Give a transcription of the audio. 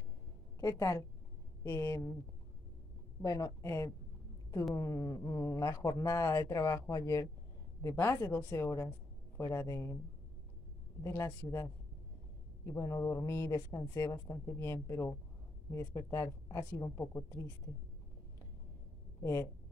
¿Qué tal? Bueno, tuve una jornada de trabajo ayer de más de 12 horas fuera de la ciudad. Y bueno, dormí, descansé bastante bien, pero mi despertar ha sido un poco triste.